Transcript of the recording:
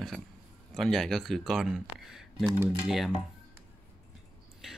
นะครับ ก้อนใหญ่ก็คือก้อน 10,000 มิลลิแอมป์